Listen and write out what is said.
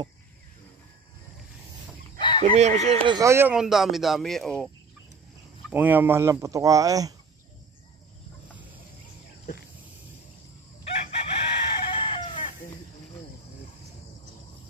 Sabihin mo siya, sayang, ang dami-dami, oh. Huwag nga mahal ng patuka eh.